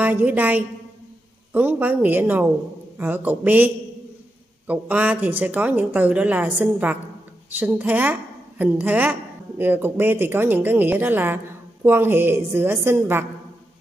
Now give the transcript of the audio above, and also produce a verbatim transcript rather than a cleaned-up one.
A dưới đây ứng với nghĩa nào ở cột B? Cột A thì sẽ có những từ đó là sinh vật, sinh thế, hình thế. Cột B thì có những cái nghĩa đó là quan hệ giữa sinh vật.